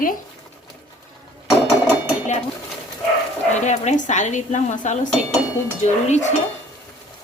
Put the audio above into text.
એટલે આપણે સારી રીતના મસાલો શેકવો ખૂબ જરૂરી છે.